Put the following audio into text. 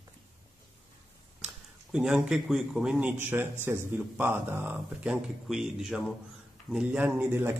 Quindi anche qui, come in Nietzsche, si è sviluppata, perché anche qui, diciamo, negli anni della